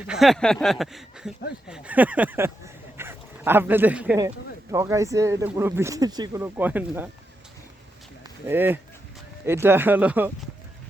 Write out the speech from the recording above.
আপনাদেরকে ঠকাইছে, এটা কোনো বিদেশি কোনো কয়েন না, এটা হলো।